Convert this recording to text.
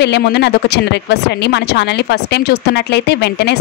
వెళ్ళే ముందు నాదొక చిన్న రిక్వెస్ట్ అండి, మన ఛానల్ని ఫస్ట్ టైం చూస్తున్నట్లయితే వెంటనే